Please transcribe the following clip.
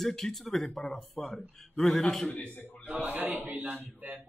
Esercizio dovete imparare a fare. Dovete riuscire. Magari più in là nel tempo.